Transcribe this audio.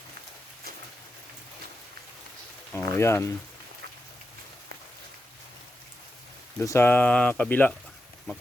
Oh, yan. Doon sa kabila.